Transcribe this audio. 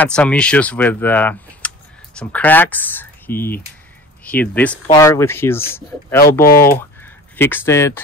Had some issues with some cracks. He hit this part with his elbow, fixed it.